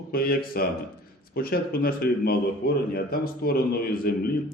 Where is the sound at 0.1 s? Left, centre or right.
Left.